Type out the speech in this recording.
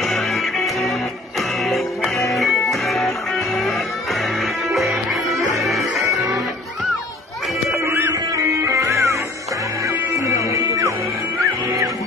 (no speech)